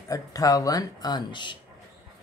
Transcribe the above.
58 અંશ.